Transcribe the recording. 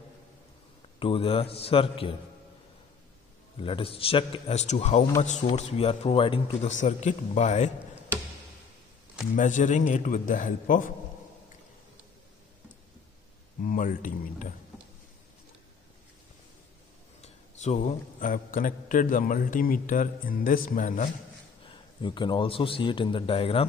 to the circuit. Let us check as to how much source we are providing to the circuit by measuring it with the help of multimeter. So I have connected the multimeter in this manner. You can also see it in the diagram.